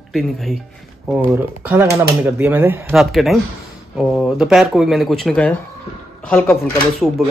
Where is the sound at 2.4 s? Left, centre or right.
Centre.